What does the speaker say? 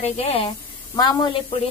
ಮಾಮೂಲಿ ಪುಡಿ.